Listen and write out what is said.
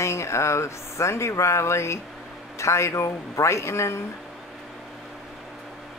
Of Sunday Riley title Brightening.